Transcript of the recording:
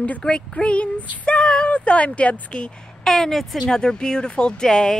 To the Great Green South. I'm Debski, and it's another beautiful day.